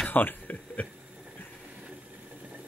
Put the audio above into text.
Down.